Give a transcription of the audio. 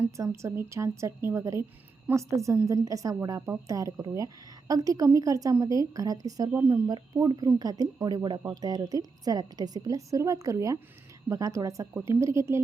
चमचमीत छान चटणी वगैरे मस्त झणझणीत असा वडापाव तयार करूया. अगदी कमी खर्चामध्ये घरातील सर्व मेंबर पोट भरून खातील एवढे वडापाव तयार होतील. चला तर रेसिपीला सुरुवात करूया. बघा, थोडासा कोथिंबीर घेतलेला.